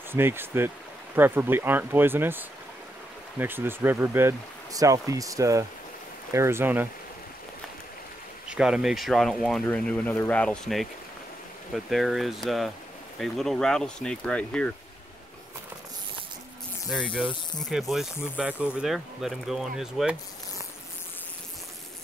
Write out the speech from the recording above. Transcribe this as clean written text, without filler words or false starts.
Snakes that preferably aren't poisonous. Next to this riverbed, southeast Arizona. Just got to make sure I don't wander into another rattlesnake. But there is a little rattlesnake right here. There he goes. Okay, boys, move back over there. Let him go on his way.